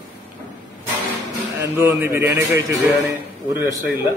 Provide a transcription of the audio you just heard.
എന്ത് തോന്നി ബിരിയാണി കഴിച്ചിട്ട്? ബിരിയാണി ഒരു രക്ഷയില്ല.